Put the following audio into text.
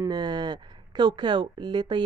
كاوكاو اللي طيب.